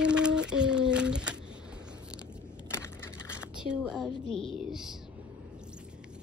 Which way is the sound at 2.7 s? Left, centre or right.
Centre.